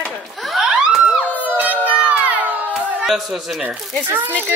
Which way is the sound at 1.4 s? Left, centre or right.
Right.